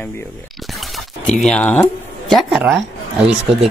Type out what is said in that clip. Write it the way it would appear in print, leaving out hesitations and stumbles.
भी हो गया। दिव्यांग क्या कर रहा है? अब इसको देख।